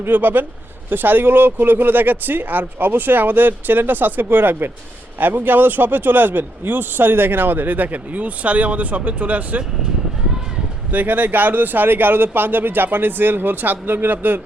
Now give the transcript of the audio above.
Video পাবেন। তো শাড়িগুলো খুলে খুলে দেখাচ্ছি, আর অবশ্যই আমাদের চ্যানেলটা সাবস্ক্রাইব করে রাখবেন এবং কি আমাদের শপে চলে আসবেন। ইউজ শাড়ি দেখেন আমাদের, এই দেখেন ইউজ শাড়ি আমাদের শপে চলে আসছে। তো এখানে গারুদের শাড়ি, গারুদের পাঞ্জাবি, জাপানি সেল, সাত রঙের আপনার।